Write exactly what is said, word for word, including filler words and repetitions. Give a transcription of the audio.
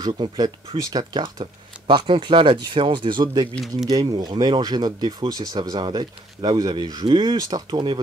Je complète plus quatre cartes. Par contre là, la différence des autres deck building games où on remélangeait notre défausse et ça faisait un deck, là vous avez juste à retourner votre